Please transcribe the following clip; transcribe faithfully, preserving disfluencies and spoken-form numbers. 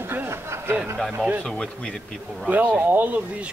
Good. Good. And I'm also with We the People Rising. Well, all of these.